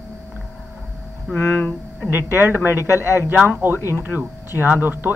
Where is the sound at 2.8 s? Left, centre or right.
Left.